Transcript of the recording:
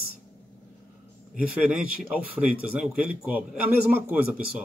Referente ao Freitas, né? O que ele cobra. É a mesma coisa, pessoal.